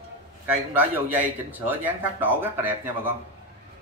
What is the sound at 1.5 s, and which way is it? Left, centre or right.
Speech, centre.